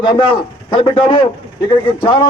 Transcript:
ధర్నా తలపెట్టాము. ఇక్కడికి చాలా.